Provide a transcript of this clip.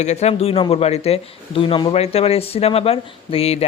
গেছিলাম 2 নম্বর বাড়িতে। 2 নম্বর বাড়িতে আবার এসেছিলাম আবার। দিয়ে।